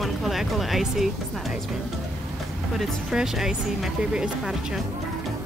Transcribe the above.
Want to call it. I call it icy. It's not ice cream, but it's fresh icy. My favorite is parcha.